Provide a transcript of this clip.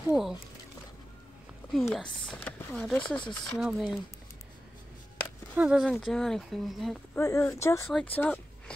Cool. Yes. This is a snowman. It doesn't do anything. It just lights up.